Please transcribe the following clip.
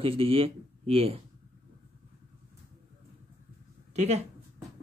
खींच लीजिए ये, ठीक है।